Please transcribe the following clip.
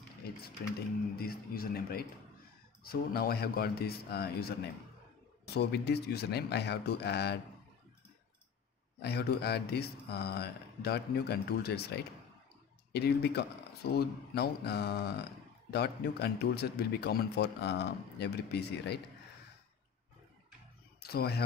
It's printing this username, right? So now I have got this username. So with this username I have to add this .nuke and toolsets, right? It will be so now .nuke and toolset will be common for every PC, right? So I have